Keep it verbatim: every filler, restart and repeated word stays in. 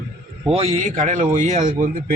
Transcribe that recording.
போய் கடையில் போய் அதுக்கு வந்து.